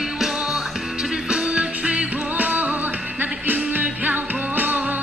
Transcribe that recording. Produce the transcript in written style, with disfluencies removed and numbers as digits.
我，这边风儿吹过，那边云儿飘过。